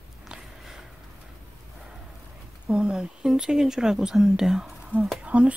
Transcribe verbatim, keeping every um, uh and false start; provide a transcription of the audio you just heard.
이거는 흰색인 줄 알고 샀는데 아, 하늘색.